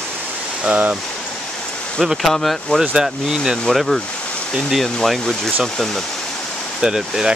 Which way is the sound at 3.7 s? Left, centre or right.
Centre.